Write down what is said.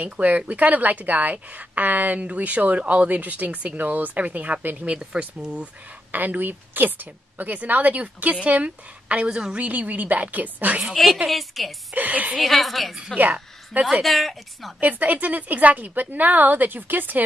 Where we kind of liked a guy and we showed all the interesting signals, everything happened, he made the first move, and we kissed him. Okay, so now that you've kissed him, and it was a really, really bad kiss. Okay. In his kiss. It's in his kiss. Yeah, that's it. There, it's not there. It's in his, exactly. But now that you've kissed him,